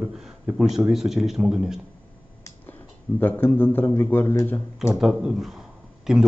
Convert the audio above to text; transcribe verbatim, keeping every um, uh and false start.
Republicii Sovietice Socialiști Moldovenești. Dar când intră în vigoare legea? Da, timp de